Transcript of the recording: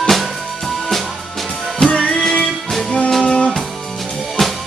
Grave digger.